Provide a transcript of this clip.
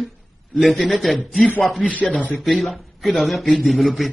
L'Internet est 10 fois plus cher dans ce pays-là que dans un pays développé.